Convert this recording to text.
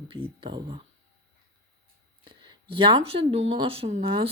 Обідала. Я вже думала, що в нас.